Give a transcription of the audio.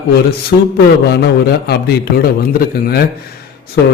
ஒரு சூப்பர்வான ஒரு அப்டேட்டோட வந்திருக்குங்க. ஸோ